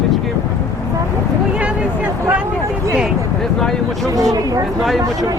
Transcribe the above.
Боялися втратити день. Не знаємо чому, не знаємо чому.